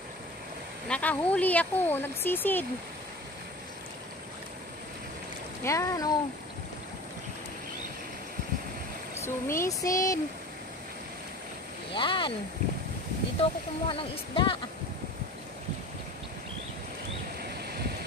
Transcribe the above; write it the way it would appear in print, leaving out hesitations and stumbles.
Nakahuli ako, nagsisid. Yan oh. Sumisid. Yan. Dito ako kumuha ng isda.